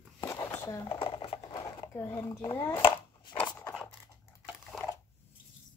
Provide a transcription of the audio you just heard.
So go ahead and do that.